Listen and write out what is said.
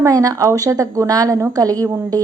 ఔషధ గుణాలను కలిగి ఉండి.